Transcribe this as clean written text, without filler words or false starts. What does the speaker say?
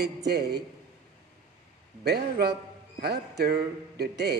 J. Berard Pater the Day.